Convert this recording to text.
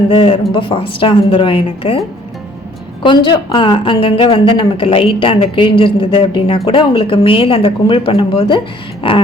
வந்து ரொம்ப ஃபாஸ்ட்டாக வந்துடும் எனக்கு. கொஞ்சம் அங்கங்கே வந்து நமக்கு லைட்டாக அந்த கிழிஞ்சிருந்தது அப்படின்னா கூட உங்களுக்கு மேலே அந்த குமிழ் பண்ணும்போது.